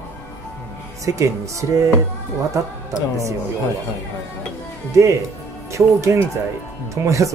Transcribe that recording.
世間に知れ渡ったんですよ、要は。で、今日現在、友安。